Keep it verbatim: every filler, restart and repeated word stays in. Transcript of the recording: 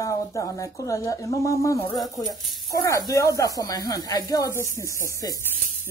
Order and I call ya, you know, my man or ya. Kora do order for my hand. I get all those things for sale.